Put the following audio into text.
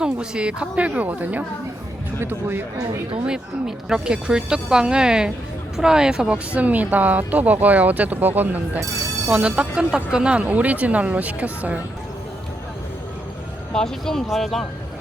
곳이 카펠교거든요. 저기도 보이고 너무 예쁩니다. 이렇게 굴뚝빵을 프라하에서 먹습니다. 또 먹어요. 어제도 먹었는데. 저는 따끈따끈한 오리지널로 시켰어요. 맛이 좀 다르다.